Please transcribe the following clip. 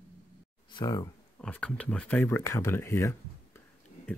So, I've come to my favourite cabinet here.